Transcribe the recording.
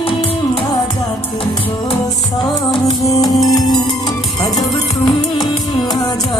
आ जाते हो सामने, जब तुम आ।